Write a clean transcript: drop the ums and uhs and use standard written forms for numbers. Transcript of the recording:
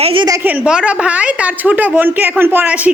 এই যে দেখেন, বড় ভাই তার ছোট বোনকে এখন পড়া।